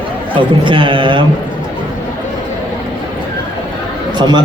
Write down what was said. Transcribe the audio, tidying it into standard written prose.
ขอบคุณครับ เขามา